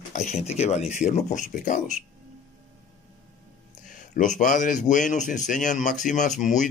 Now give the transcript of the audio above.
Hay gente que va al infierno por sus pecados. Los padres buenos enseñan máximas muy